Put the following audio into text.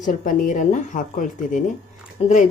ಸ್ವಲ್ಪ ನೀರನ್ನು ಹಾಕ್ಕೊಳ್ತಿದ್ದೀನಿ. ಅಂದರೆ.